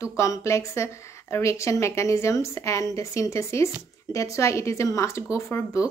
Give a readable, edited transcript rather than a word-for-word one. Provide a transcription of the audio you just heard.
to complex reaction mechanisms and synthesis. That's why it is a must go for book.